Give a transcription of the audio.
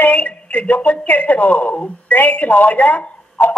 Que yo pues que, pero usted que no vaya a